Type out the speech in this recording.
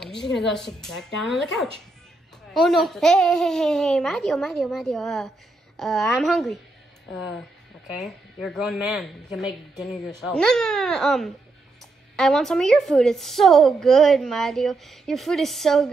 I'm just gonna go sit back down on the couch. Oh no. Hey, Mario, I'm hungry. Okay. You're a grown man. You can make dinner yourself. No. I want some of your food. It's so good, Mario. Your food is so good.